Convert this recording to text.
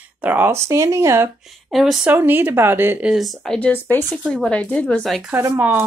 They're all standing up. And what was so neat about it is I just basically what I did was I cut them all.